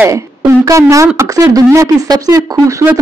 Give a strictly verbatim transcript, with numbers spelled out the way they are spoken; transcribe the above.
उनका नाम अक्सर दुनिया की सबसे खूबसूरत।